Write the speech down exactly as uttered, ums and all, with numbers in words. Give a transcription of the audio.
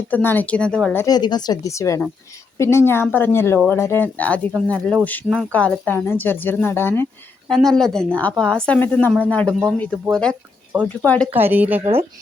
നനയ്ക്കുന്നത് വളരെയധികം ശ്രദ്ധിച്ച് വേണം. പിന്നെ ഞാൻ പറഞ്ഞല്ലോ, വളരെ അധികം നല്ല ഉഷ്ണ കാലത്താണ് ജർജീർ നടാൻ നല്ലതെന്ന്. അപ്പോൾ ആ സമയത്ത് നമ്മൾ നടുമ്പം ഇതുപോലെ ഒരുപാട് കരിയിലകൾ.